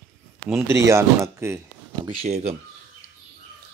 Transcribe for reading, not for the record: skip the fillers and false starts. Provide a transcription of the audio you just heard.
முந்திரியால் உனக்கு அபிஷேகம்.